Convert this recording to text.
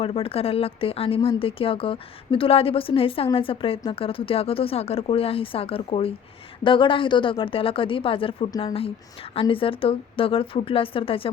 बडबड करायला लागते आणि म्हणते की अगं, मी तुला आधीपासून हेच सांगण्याचा प्रयत्न करत होते. अगं, तो सागर कोळी आहे, सागर कोळी दगड आहे तो दगड, त्याला कधी बाजार फुटणार नाही आणि जर तो दगड फुटलाच तर त्याच्या.